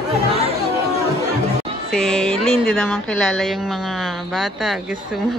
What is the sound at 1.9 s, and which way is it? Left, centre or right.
Speech, centre.